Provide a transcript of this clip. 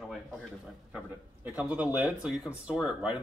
Away. Oh, here it is. I covered it. It comes with a lid, so you can store it right in